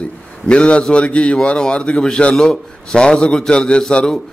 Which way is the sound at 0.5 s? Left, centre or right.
Left.